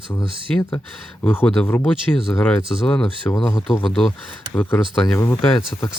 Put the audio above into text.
Це у нас є, виходить в робочий, загорається зелена, все, вона готова до використання. Вимикається так.